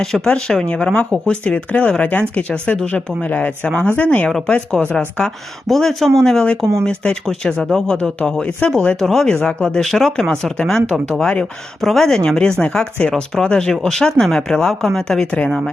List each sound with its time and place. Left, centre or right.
0.0 s speech: centre
4.3 s a woman's voice: centre